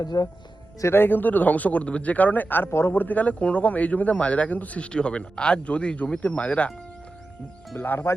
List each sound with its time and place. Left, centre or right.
0.9 s speech: left
4.9 s speech: left
7.8 s speech: left